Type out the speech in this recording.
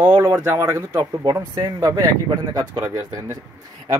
All over জামাটা কিন্তু top to bottom same ভাবে একই প্যাটার্নে কাজ করা ভিউয়ার্স দেখেন।